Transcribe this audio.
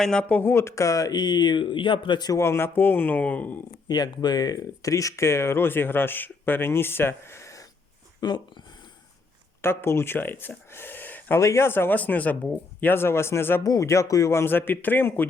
Файна погодка, і я працював на повну, якби трішки розіграш перенісся. Ну, так виходить. Але я за вас не забув. Я за вас не забув. Дякую вам за підтримку.